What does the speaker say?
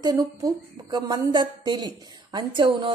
ನುಪ್ಪು ಬೊಕ ಮಂದ ತೆಲಿ ಅಂಚ.